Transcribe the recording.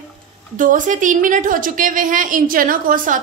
2 से 3 मिनट हो चुके हुए हैं इन चनों को।